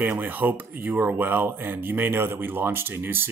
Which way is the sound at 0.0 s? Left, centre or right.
Right.